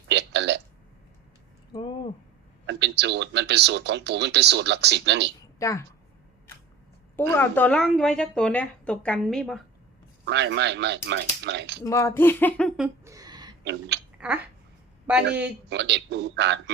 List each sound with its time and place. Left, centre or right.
0.1 s a sound: right
2.6 s speech: right
5.5 s a woman's voice: centre
7.2 s speech: centre
10.2 s speech: right
11.8 s speech: centre
13.1 s a sound: centre
13.7 s speech: right
14.2 s speech: centre
15.7 s speech: right